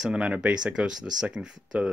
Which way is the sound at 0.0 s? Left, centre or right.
Centre.